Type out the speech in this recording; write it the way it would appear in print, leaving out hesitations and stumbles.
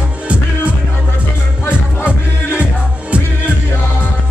Real we a rebel empire familia, familia.